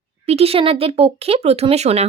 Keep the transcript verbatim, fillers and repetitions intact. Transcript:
পিটিশনারদের পক্ষে প্রথমে শোনা।